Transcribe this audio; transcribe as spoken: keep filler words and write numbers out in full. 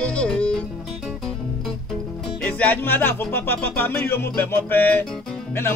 Esi adwuma dafo papapapa me yomu bɛ mɔpɛ. Mena.